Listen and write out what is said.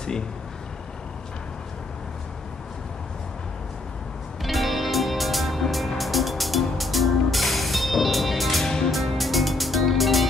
See.